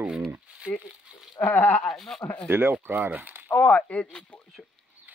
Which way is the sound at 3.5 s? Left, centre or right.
Left.